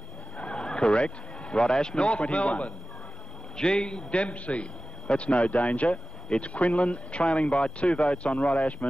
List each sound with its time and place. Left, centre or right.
0.4 s speech: centre